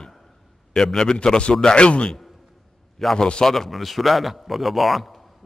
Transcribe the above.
يا ابن بنت رسول الله عظني. جعفر الصادق من السلالة رضي الله عنه.